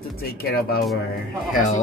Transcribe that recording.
To take care of our health.